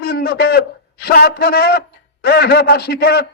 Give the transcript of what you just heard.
বৃন্দকে সাথে নিয়ে দেশবাসীকে।